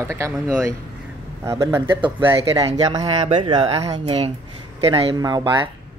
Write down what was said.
Tất cả mọi người, bên mình tiếp tục về cây đàn Yamaha BR A2000. Cây này màu bạc.